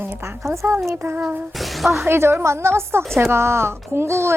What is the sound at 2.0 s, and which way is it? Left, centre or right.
Speech, right.